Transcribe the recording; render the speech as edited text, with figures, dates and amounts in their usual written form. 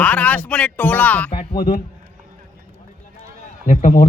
R आसमाने Tola. बॅटमधून left.